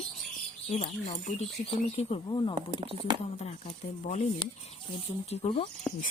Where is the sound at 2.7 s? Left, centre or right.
Right.